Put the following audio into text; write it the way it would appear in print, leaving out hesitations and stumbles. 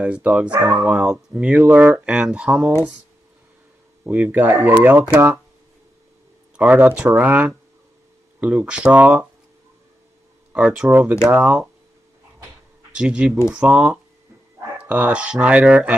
His dog's going wild. Mueller and Hummels. We've got Jagielka, Arda Turan, Luke Shaw, Arturo Vidal, Gigi Buffon, Schneider,